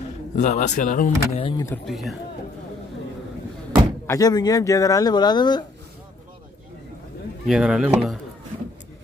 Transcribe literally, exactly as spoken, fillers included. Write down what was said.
Zapaskalari unda yangi turibdi ekan. Aka, bunga ham generalniy bo'ladimi? Generalniy bo'ladi.